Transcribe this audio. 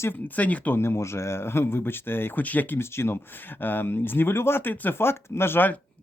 Це ніхто не може, вибачте, хоч якимось чином знівелювати. Це факт, на жаль.